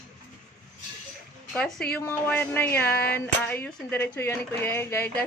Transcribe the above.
Kasi yung mga wire na yan, aayusin diretso yan ni Kuya Egay.